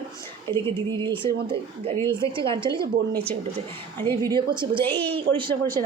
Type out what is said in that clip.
এদিকে দিদি রিলসের মধ্যে রিলস দেখছে, গান চালিয়েছে, বোন নেচে উঠেছে। আর এই ভিডিও করছি, বলছে এই করিস না করিস না।